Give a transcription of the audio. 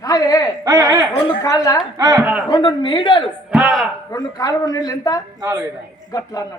అదే రెండు కాళ్ళ రెండు నీడలు, రెండు కాళ్ళు రెండు నీళ్ళు ఎంత? 4 5. గట్ల అన్నట్టు.